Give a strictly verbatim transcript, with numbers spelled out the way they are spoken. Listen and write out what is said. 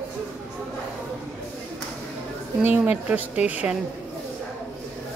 New metro station.